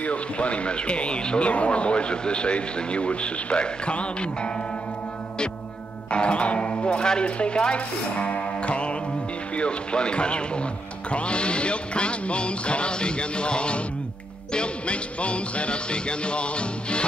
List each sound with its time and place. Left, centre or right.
0.0 s speech: left
6.0 s speech: left